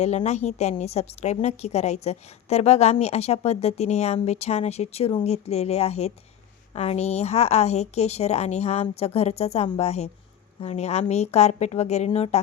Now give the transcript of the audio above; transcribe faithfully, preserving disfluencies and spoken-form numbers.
नाही त्यांनी सबस्क्राईब नक्की करायचं. तर बघा, मी अशा पद्धतीने हे आंबे छान असे चिरून घेतलेले आहेत आणि हा आहे केशर आणि हा आमचा घरचाच आंबा आहे आणि आम्ही कार्पेट वगैरे न टाक.